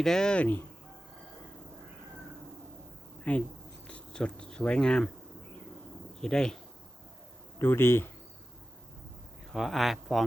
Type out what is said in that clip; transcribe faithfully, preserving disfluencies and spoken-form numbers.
เด้อนี่ ให้ สดสวยงาม จะได้ ดูดี ขออาฟอร์ม